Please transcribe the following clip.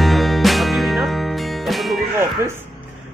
अभी भी ना अपन लोगों का ऑफिस।